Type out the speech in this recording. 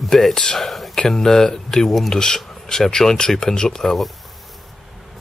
bit can do wonders. See, I've joined two pins up there, look.